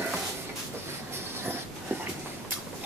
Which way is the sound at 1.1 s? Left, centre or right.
Right.